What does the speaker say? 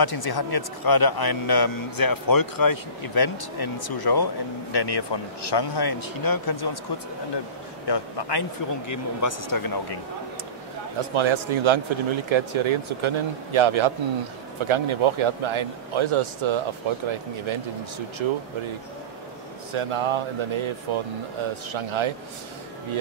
Martin, Sie hatten jetzt gerade einen sehr erfolgreichen Event in Suzhou, in der Nähe von Shanghai in China. Können Sie uns kurz eine Einführung geben, um was es da genau ging? Erstmal herzlichen Dank für die Möglichkeit, hier reden zu können. Ja, wir hatten vergangene Woche hatten wir einen äußerst erfolgreichen Event in Suzhou, wirklich sehr nah in der Nähe von Shanghai.